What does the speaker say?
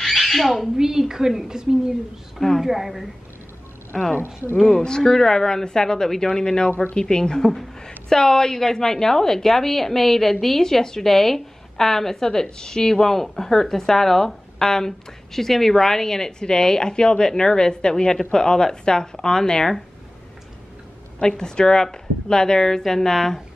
No, we couldn't because we needed a screwdriver. Oh. Ooh, screwdriver on the saddle that we don't even know if we're keeping. So you guys might know that Gabby made these yesterday so that she won't hurt the saddle. She's going to be riding in it today. I feel a bit nervous that we had to put all that stuff on there. Like the stirrup leathers and the